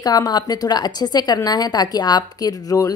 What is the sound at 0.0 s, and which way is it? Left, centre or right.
A woman's voice, left.